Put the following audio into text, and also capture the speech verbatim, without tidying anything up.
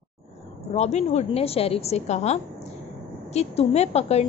Robin hood ने sheriff से कहा कि तुम्हें पकड़ने।